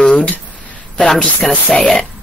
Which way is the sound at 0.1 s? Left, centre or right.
Left.